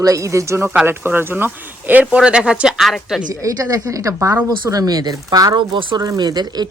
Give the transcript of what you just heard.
ঈদের জন্য কালেক্ট করার জন্য। এরপরে দেখাচ্ছে আরেকটা ডিজাইন। এইটা দেখেন, এটা 12 বছরের মেয়েদের, 12 বছরের মেয়েদের।